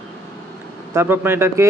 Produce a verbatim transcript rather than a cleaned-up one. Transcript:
তারপর আপনার এটাকে।